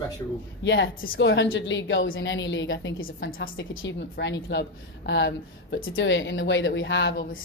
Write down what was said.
Special. Yeah, to score 100 league goals in any league, I think, is a fantastic achievement for any club. But to do it in the way that we have, obviously.